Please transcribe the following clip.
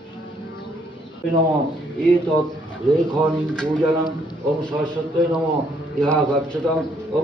নম এতৎ লেখনীং পূজনং ওম সরস্বত্যৈ নম ইহা গচ্ছতাম।